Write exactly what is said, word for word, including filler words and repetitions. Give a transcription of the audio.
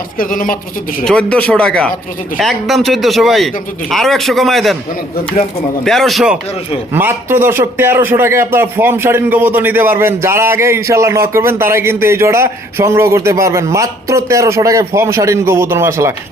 আজকের জন্য মাত্র চোদ্দশো। চোদ্দশো টাকা। মাত্র চোদ্দশো। একদম চোদ্দশো ভাই। একদম চোদ্দশো। আরো একশো কমায় দেন। দিলাম কমা। তেরোশো। তেরোশো। মাত্র দর্শক তেরোশো টাকায় আপনারা ফর্ম শাড়িন কবুতর নিতে পারবেন। যারা আগে ইনশাল্লাহ নক করবেন তারাই কিন্তু এই জোড়া সংগ্রহ করতে পারবেন। মাত্র তেরোশো টাকায় ফর্ম শাড়িন কবুতর মাসাল্লাহ।